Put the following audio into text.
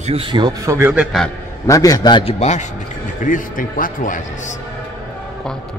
O senhor para o senhor ver o detalhe. Na verdade, debaixo de Cristo tem quatro asas. Quatro.